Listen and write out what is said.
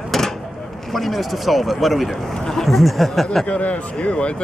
20 minutes to solve it. What do we do? I think I'd ask you.